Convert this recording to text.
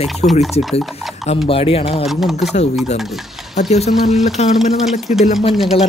ഒഴിച്ചിട്ട് അമ്പാടിയാണ് ആദ്യം നമുക്ക് സെർവ് ചെയ്ത് തന്നത്. അത്യാവശ്യം നല്ല കാണുമ്പോൾ നല്ല കിടിലം മഞ്ഞ കളർ.